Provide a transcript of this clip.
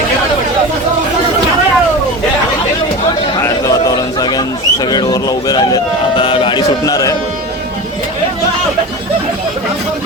बाहेरचं वातावरण, सगळे डोअरला उभे राहिलेत. आता गाडी सुटणार आहे.